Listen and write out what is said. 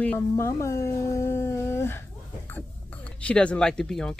Mama. She doesn't like to be on.